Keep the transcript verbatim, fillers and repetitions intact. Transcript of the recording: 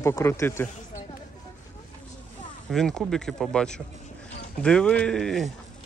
Покрутити. Він кубики побачив. Диви.